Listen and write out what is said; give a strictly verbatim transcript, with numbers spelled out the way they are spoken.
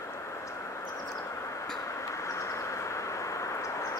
(no speech)